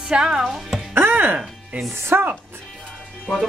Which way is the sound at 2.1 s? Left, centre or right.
Right.